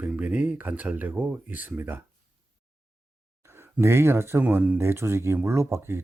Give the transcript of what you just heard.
병변이 관찰되고 있습니다. 뇌연화증은 뇌 조직이 물로 바뀌기